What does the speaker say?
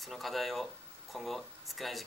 その課題を今後少ない時